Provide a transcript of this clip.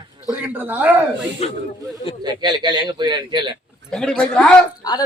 புரிகின்றதா? சரி, கேளு கேளு, எங்க போயிறாரு கேளு. எங்கடி போய்க்கிறா?